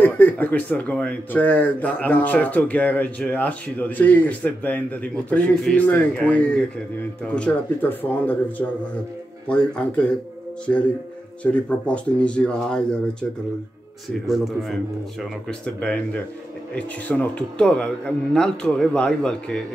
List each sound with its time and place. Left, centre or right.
0.0 s a man's voice: left
14.2 s a man's voice: centre
15.6 s speech: centre